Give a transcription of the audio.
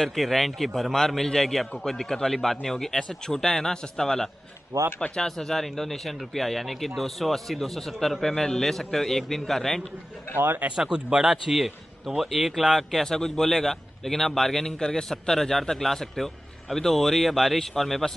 की रेंट की भरमार मिल जाएगी आपको, कोई दिक्कत वाली बात नहीं होगी। ऐसा छोटा है ना सस्ता वाला, वो आप 50,000 इंडोनेशियन रुपया यानी कि 280-270 रुपये में ले सकते हो एक दिन का रेंट। और ऐसा कुछ बड़ा चाहिए तो वो 1 लाख के ऐसा कुछ बोलेगा, लेकिन आप बार्गेनिंग करके 70,000 तक ला सकते हो। अभी तो हो रही है बारिश और मेरे पास।